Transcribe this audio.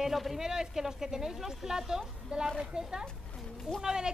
Lo primero es que los que tenéis los platos de las recetas, uno del